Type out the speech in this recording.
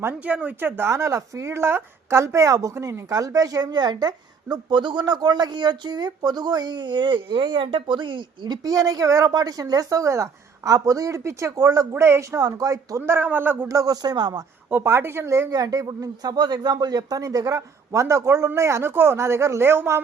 మంచిగా నువ్వు ఇచ్చే దానాల ఫీడ్ల కలిపే ఆ బుక్ని కలిపేసి ఏం చేయాలంటే నువ్వు పొదుగున్న కోళ్ళకి ఇవ్వచ్చు. ఇవి పొదుగు ఏ అంటే పొదుగు ఇడిపియనీకి వేరే పార్టీషన్ లేస్తావు కదా, ఆ పొదుగు ఇడిపించే కోళ్ళకు కూడా వేసినావు అనుకో, అవి తొందరగా మళ్ళీ గుడ్లకు వస్తాయి మామ. ఓ పార్టీషన్లు ఏం చేయాలంటే ఇప్పుడు నేను సపోజ్ ఎగ్జాంపుల్ చెప్తాను, నీ దగ్గర 100 కోళ్ళు ఉన్నాయి అనుకో, నా దగ్గర లేవు మామ.